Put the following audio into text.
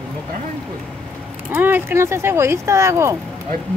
No caen, pues. Ah, es que no seas egoísta, Dago. Ay,